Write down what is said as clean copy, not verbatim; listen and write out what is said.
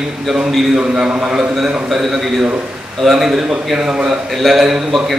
Jerome deal ചെയ്തോളും. കാരണം മലയാളത്തിൽ തന്നെ സംസാരിച്ചെല്ലാം ഡീൽ ചെയ്തോളും. അത് കാരണം ഇവർ പക്കയാണ്, നമ്മളെ എല്ലാ കാര്യങ്ങൾക്കും പക്കയാണ്.